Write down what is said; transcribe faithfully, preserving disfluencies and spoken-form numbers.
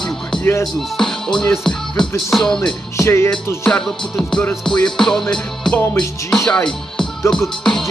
Jezus, On jest wywyższony. Sieję to ziarno, potem zbiorę swoje plony. Pomyśl dzisiaj, dokąd idzie.